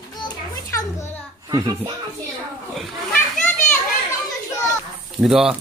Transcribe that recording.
哥不会唱歌了。看这边也可以倒车。米多。